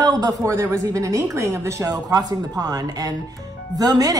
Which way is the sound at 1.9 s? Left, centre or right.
Right.